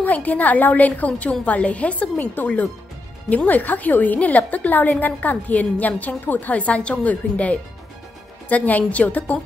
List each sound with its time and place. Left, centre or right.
0.0 s a woman's voice: left